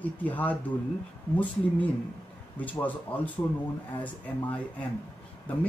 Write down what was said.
Ittihadul Muslimin, which was also known as MIM. The